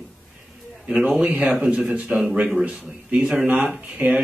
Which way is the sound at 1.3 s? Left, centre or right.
Right.